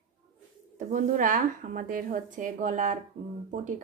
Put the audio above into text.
তো বন্ধুরা, আমাদের হচ্ছে গলার পটি।